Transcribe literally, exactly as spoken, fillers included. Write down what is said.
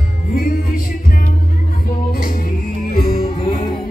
Reaching out for the other.